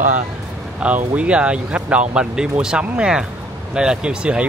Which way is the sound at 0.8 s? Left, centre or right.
Centre.